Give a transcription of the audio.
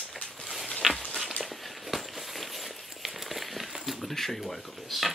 I'm going to show you why I got this.